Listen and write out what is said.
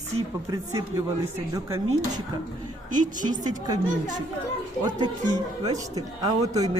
Всі поприцеплювалися до камінчика і чистять камінчик. Отакі, бачите? А отой.